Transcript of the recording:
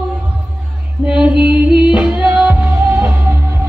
Nahihilo.